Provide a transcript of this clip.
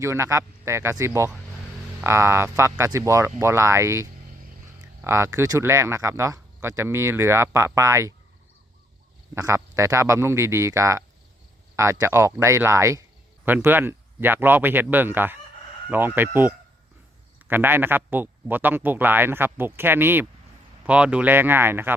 อยู่นะครับ แต่กะสิบ่ ฟักกะสิบ่หลาย คือชุดแรกนะครับเนาะก็จะมีเหลือปะปลาย นะครับ แต่ถ้าบำรุงดีๆก็ อาจจะออกได้หลาย เพื่อนๆอยากลองไปเฮ็ดเบิ่งก็ ลองไปปลูก กันได้นะครับปลูกบ่ต้องปลูกหลายนะครับปลูกแค่นี้ พอดูแลง่ายนะครับ